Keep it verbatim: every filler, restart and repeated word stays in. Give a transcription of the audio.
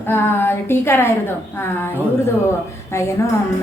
ಟೀಕಾರಾಯರದು, ಇವ್ರದ್ದು ಏನೋ.